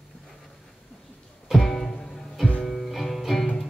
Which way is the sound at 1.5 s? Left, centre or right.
Centre.